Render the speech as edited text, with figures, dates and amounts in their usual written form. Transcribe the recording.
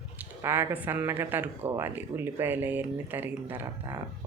బాగా సన్నగా తరుక్కోవాలి. ఉల్లిపాయలు అవన్నీ తరిగిన తర్వాత.